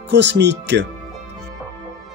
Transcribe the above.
Cosmique.